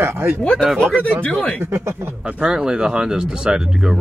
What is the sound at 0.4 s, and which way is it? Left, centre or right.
Speech, centre.